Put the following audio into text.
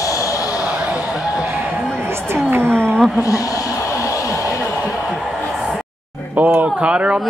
Oh, caught her on the